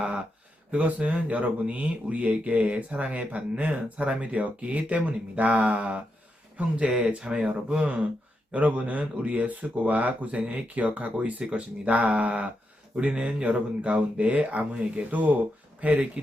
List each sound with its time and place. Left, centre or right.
0.7 s speech: right
7.2 s speech: right
8.5 s speech: right
15.1 s speech: right